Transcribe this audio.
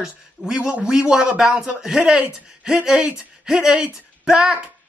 We will have a balance of hit 8, hit 8, hit 8, back.